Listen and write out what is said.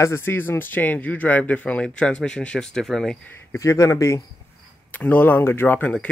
As the seasons change, you drive differently, transmission shifts differently. If you're going to be no longer dropping the